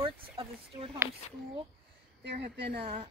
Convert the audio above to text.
Of the Stuartholme School, there have been a